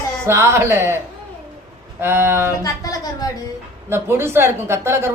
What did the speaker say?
சாலை, கத்தலை கருவாடு, இந்த பொடுசா இருக்கும் கத்தலை.